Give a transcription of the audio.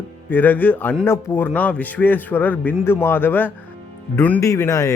பிறகு அன்னபூர்ணா, விஸ்வேஸ்வரர், பிந்து மாதவ, டுண்டி விநாயகர்.